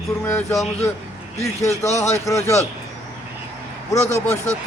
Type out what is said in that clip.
Durmayacağımızı bir kez daha haykıracağız. Burada başlattığımız